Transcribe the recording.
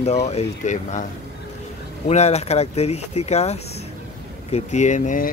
El tema. Una de las características que tiene